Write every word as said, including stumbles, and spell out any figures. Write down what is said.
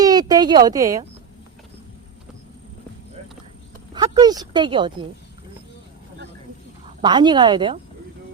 댁이 어디예요? 학근식 댁이 어디예요? 많이 가야 돼요?